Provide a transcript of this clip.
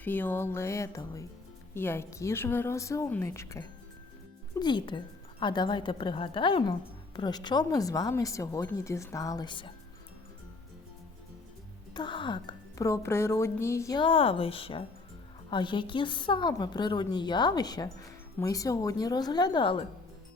Фіолетовий. Які ж ви розумнички! Діти, а давайте пригадаємо, про що ми з вами сьогодні дізналися. Так, про природні явища. А які саме природні явища ми сьогодні розглядали?